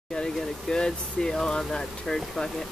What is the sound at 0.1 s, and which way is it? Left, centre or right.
Speech, centre.